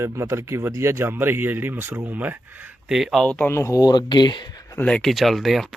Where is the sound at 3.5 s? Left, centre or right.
Left.